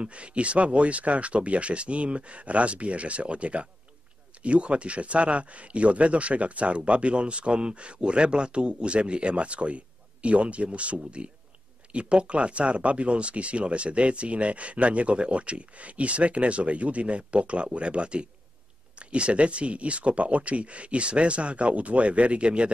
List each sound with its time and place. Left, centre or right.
0.0 s speech: right